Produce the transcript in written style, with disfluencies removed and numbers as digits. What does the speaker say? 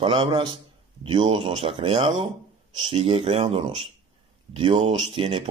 Palabras, Dios nos ha creado, sigue creándonos. Dios tiene